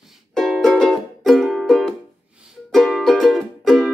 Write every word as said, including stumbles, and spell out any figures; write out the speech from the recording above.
(no speech)